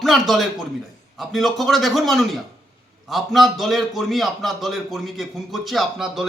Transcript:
আপনার দলের কর্মীরাই। আপনি লক্ষ্য করে দেখুন মাননীয়া, আপনার দলের কর্মী আপনার দলের কর্মীকে খুন করছে, আপনার দলের।